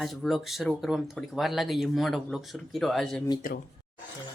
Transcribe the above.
આજ વ્લોગ શરૂ કરવામાં થોડીક વાર લાગી ગઈ, મોડો વ્લોગ શરૂ કર્યો આજે મિત્રો.